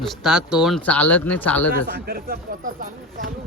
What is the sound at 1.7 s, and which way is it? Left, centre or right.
Speech, right.